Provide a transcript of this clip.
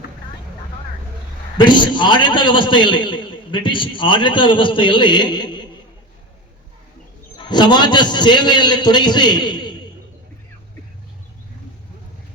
British ಆಡಳಿತ ವ್ಯವಸ್ಥೆಯಲ್ಲಿ ಸಮಾಜ ಸೇವೆಯಲ್ಲಿ ತೊಡಗಿಸಿ.